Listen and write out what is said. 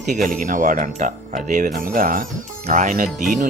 కలిగిన వాడంట. అదేవిధంగా ఆయన దీనుల.